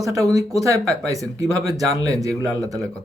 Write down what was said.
কথাটা উনি কোথায় পাইছেন, কিভাবে জানলেন যে এগুলো আল্লাহ তাআলার কথা?